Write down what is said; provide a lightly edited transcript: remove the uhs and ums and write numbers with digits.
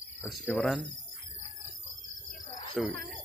Berseliweran. Tuh.